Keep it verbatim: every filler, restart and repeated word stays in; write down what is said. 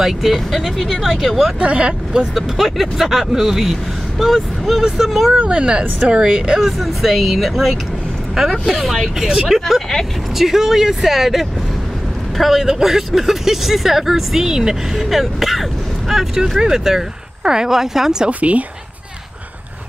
Liked it, and if you did like it, what the heck was the point of that movie? What was what was the moral in that story? It was insane. Like, I liked it. What the heck? Julia said probably the worst movie she's ever seen, and I have to agree with her. All right, well, I found Sophie.